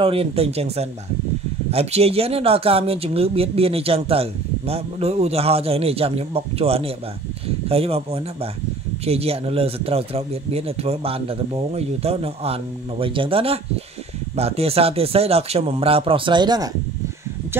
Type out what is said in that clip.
រៀនទិញចឹងសិនបាទ។ ហើយព្យាយាមដល់ការមានជំងឺបៀតបៀនអីចឹងទៅណា ដោយឧទាហរណ៍ចឹងនេះ ចាំខ្ញុំបុកជួនេះបាទ ឃើញបងប្អូនណាបាទ។ ព្យាយាមនៅលើសត្រូវបៀតបៀនធ្វើបានតែដំបូង យូរទៅនឹងអន់មកវិញចឹងទៅណាបាទ។ ទាសាទាសីដល់ខ្ញុំបំរើប្រុសស្រីហ្នឹង។ អញ្ចឹ